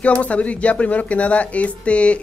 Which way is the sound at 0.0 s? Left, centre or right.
Left.